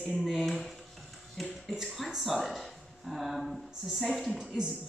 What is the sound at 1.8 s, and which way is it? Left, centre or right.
Speech, centre.